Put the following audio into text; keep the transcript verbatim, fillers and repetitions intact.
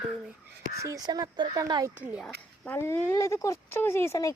Season അത്ര കണ്ടായിട്ടില്ല. നല്ലത് കുറച്ചൊക്കെ സീസൺ.